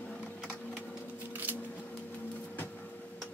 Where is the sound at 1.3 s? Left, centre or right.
Right.